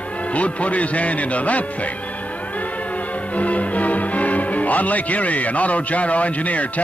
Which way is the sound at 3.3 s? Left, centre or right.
Left.